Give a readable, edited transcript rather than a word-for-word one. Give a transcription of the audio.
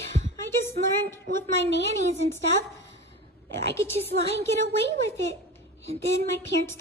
I just learned with my nannies and stuff, I could just lie and get away with it. And then my parents